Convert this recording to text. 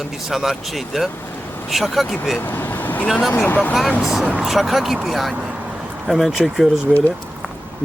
Bir sanatçıydı. Şaka gibi. İnanamıyorum, bakar mısın? Şaka gibi yani. Hemen çekiyoruz böyle.